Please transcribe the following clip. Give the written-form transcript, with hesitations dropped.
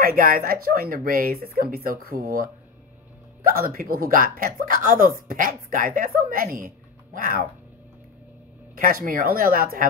Alright, guys, I joined the race. It's gonna be so cool. Look at all the people who got pets. Look at all those pets, guys. There are so many. Wow. Cashmere, you're only allowed to have